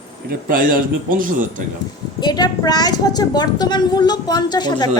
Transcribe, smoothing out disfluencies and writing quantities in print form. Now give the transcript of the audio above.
এটার প্রাইস আসবে 50,000 টাকা। এটার প্রাইস হচ্ছে বর্তমান মূল্য 50,000।